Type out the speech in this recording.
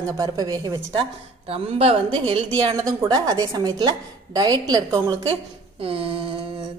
பருப்பை வேக வச்சுட்டா ரொம்ப வந்து ஹெல்த்தியானதும் கூட, அதே சமயத்தில் டயட்டில் இருக்கவங்களுக்கு.